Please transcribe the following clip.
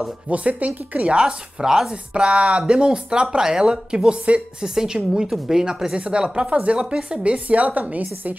Você tem que criar as frases pra demonstrar pra ela que você se sente muito bem na presença dela, pra fazer ela perceber se ela também se sente.